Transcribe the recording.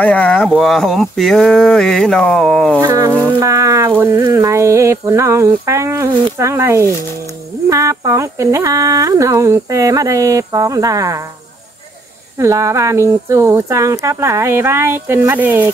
Ái a bua hôm ꞌpi ơi ꞌnọ. Ăn ꞌva bun may phủ ꞌnọng ꞌpéng chắng đảy ꞌmá póng ꞌcứn đé hả ꞌnọng ꞌtẹ ꞌmá đảy póng đa. Lỏ ꞌva ꞌminh ꞌchu chắng khắp lai bái ꞌcứn ꞌmá đê.